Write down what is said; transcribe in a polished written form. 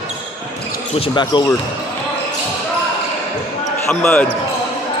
Switching back over. Hamad.